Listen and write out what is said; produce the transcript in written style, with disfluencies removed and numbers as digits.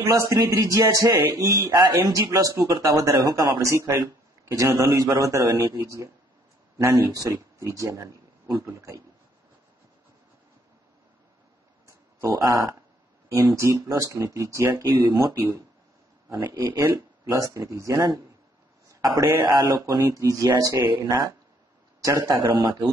Plus 3 ત્રિજ્યા છે એ આ Mg plus 2 કરતા વધારે. હું કામ આપણે શીખવાયેલું કે જેનો ધન વીજભાર વધારે હોય એની ત્રિજ્યા નાની, સોરી, ત્રિજ્યા નાની હોય, ઉલટું લખાઈ ગયું. તો આ Mg plus 2 ની ત્રિજ્યા કેવી હોય? મોટી હોય, અને Al plus 3 ત્રિજ્યા નાની હોય. આપણે આ લોકોની ત્રિજ્યા છે એના ચડતા ક્રમમાં કે